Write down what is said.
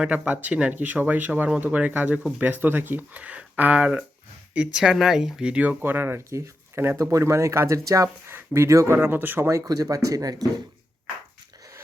সময়টা পাচ্ছি না আর কি। সবাই সবার মতো করে কাজে খুব ব্যস্ত থাকি, আর ইচ্ছা নাই ভিডিও করার আর কি, কারণ এত পরিমাণে কাজের চাপ, ভিডিও করার মতো সময় খুঁজে পাচ্ছি না আর কি।